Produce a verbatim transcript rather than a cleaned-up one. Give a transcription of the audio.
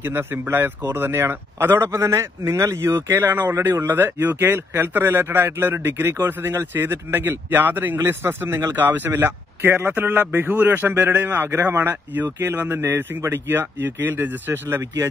സിമ്പിളായ score തന്നെയാണ്. അതോടൊപ്പം തന്നെ നിങ്ങൾ യു കെയിലാണ് ഓൾറെഡി ഉള്ളത്. യു കെയിൽ ഹെൽത്ത് റിലേറ്റഡ് ആയിട്ടുള്ള ഒരു ഡിഗ്രി കോഴ്സ് നിങ്ങൾ ചെയ്തിട്ടുണ്ടെങ്കിൽ യാതൊരു ഇംഗ്ലീഷ് ടെസ്റ്റും നിങ്ങൾക്ക് ആവശ്യമില്ല. കേരളത്തിലുള്ള ബഹുഭൂരിപക്ഷം പേരുടെയും ആഗ്രഹമാണ് യു കെയിൽ വന്ന് നഴ്സിംഗ് പഠിക്കുക, യു കെയിൽ രജിസ്ട്രേഷൻ ലഭിക്കുക.